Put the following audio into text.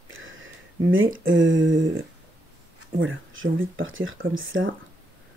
Mais voilà, j'ai envie de partir comme ça.